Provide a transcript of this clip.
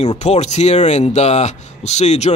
Report here, and we'll see you during.